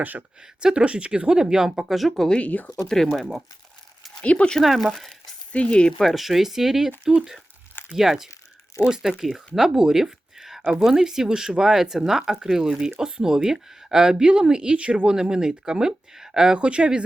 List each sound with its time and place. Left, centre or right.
0.6 s speech: centre
1.9 s speech: centre
2.1 s speech: centre
2.4 s speech: left
2.7 s speech: centre
4.2 s speech: left
4.8 s speech: centre
5.5 s speech: left
6.0 s speech: centre
7.9 s speech: centre; by 15.1 s right
15.1 s speech: centre
16.6 s speech: right